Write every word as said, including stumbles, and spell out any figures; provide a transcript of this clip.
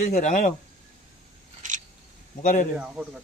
हांगा यो मुखार यो.